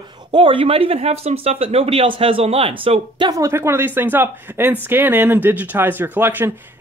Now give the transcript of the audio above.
Or you might even have some stuff that nobody else has online. So definitely pick one of these things up and scan in and digitize your collection.